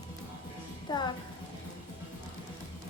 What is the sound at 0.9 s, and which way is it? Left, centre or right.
Music, centre.